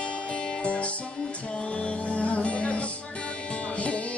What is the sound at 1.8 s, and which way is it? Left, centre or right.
Music, left.